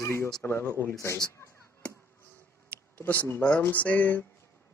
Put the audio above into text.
रही है, उसका नाम है ओनली फैंस। तो बस नाम से।